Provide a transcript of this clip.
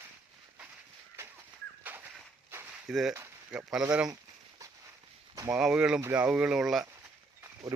ഇത് പലതരം മാവുകളും പ്ലാവുകളുമുള്ള ഒരു.